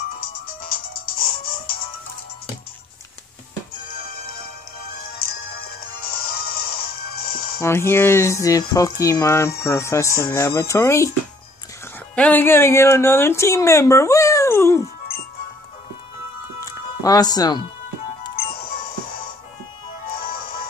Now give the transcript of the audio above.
Well, here's the Pokemon Professor Laboratory. And we gotta get another team member. Woo! Awesome.